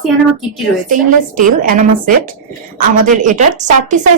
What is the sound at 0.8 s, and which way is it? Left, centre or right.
A woman's voice, right.